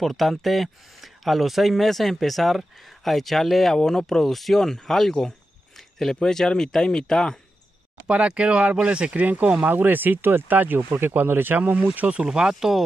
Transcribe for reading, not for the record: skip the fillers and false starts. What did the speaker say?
Importante a los 6 meses empezar a echarle abono producción, algo. Se le puede echar mitad y mitad para que los árboles se críen como más gruesito el tallo, porque cuando le echamos mucho sulfato.